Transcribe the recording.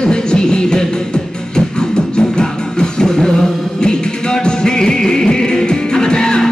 지는 한 조각 구름인 것을.